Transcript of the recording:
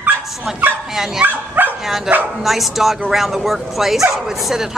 Excellent companion and a nice dog around the workplace. She would sit at